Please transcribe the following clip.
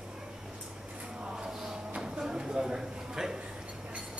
Okay.